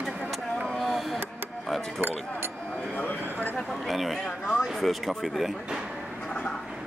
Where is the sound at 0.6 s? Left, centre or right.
Centre.